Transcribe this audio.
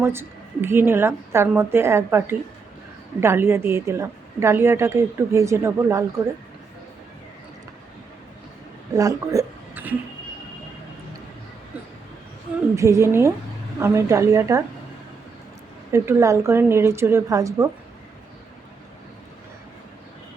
চামচ ঘি নিলাম, তার মধ্যে এক বাটি ডালিয়া দিয়ে দিলাম। ডালিয়াটাকে একটু ভেজে নেব লাল করে। লাল করে ভেজে নিয়ে আমি ডালিয়াটা একটু লাল করে নেড়ে চড়ে ভাজবো।